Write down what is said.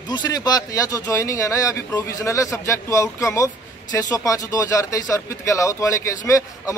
दूसरी बात, यह जो ज्वाइनिंग है ना, यह अभी प्रोविजनल है, subject to outcome of 605/2023 Arpit Gahlawat वाले केस में।